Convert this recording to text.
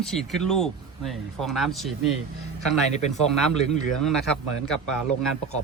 ฉีดขึ้นรูปนี่ฟองน้ำฉีดนี่ข้างในนี่เป็นฟองน้ำเหลืองๆนะครับ เหมือนกับโรงงานประกอบ